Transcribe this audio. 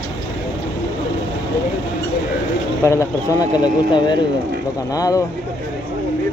Para las personas que les gusta ver los ganados.